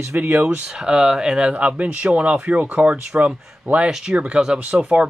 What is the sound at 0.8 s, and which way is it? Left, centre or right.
Speech, centre.